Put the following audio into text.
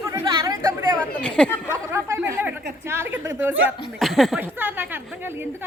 69 వస్తుంది. ఒక రూపాయి వెళ్ళ చాలా కిందకు దోసేస్తుంది. ఫస్ట్ నాకు అర్థం కాలేదు ఎందుకు.